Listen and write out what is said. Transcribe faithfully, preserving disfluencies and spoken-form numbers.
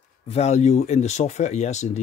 value in the software. Yes, indeed.